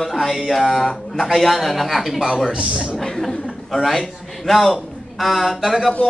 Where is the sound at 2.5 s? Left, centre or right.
Right.